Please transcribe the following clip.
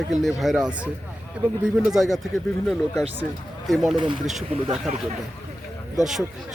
Cycle নিয়ে ভাইরা আছে এবং বিভিন্ন জায়গা থেকে বিভিন্ন লোক আসছে এই মনোরম দৃশ্যগুলো দেখার জন্য। দর্শক।